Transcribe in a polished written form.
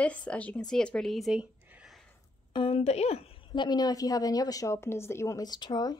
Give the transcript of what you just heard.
This, as you can see, it's really easy. But yeah, let me know if you have any other sharpeners that you want me to try.